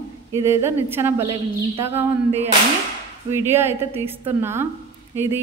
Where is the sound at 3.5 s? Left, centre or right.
Centre.